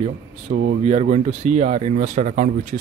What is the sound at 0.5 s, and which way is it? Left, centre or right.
Speech, right.